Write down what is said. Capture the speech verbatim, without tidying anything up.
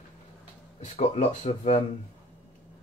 It's got lots of um,